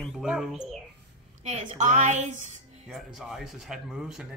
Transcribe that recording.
Blue. His eyes. Yeah, his eyes, his head moves, and then.